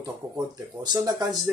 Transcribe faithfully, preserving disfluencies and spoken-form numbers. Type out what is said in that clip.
とここってこう、そんな感じで。